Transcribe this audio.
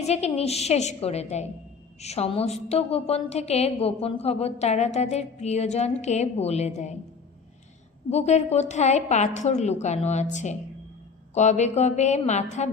নিজেকে নিঃশেষ করে দেয়। সমস্ত গোপন থেকে গোপন খবর তারা তাদের প্রিয়জনকে বলে দেয়। বুকের কোথায় পাথর লুকানো আছে, কবে কবে মাথা।